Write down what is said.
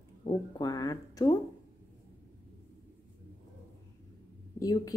O quarto e o